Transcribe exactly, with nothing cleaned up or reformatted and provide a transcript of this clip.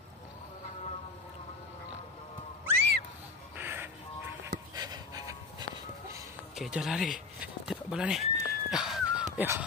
Okey, jom lari. Cepat bola ni. Ya. Ya.